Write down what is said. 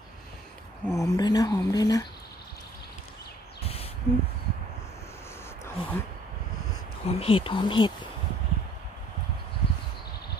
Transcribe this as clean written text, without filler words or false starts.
หอมด้วยนะ หอมด้วยนะ หอม หอมเห็ด หอมเห็ด